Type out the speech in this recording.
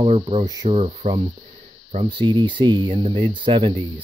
Brochure from CDC in the mid-70s.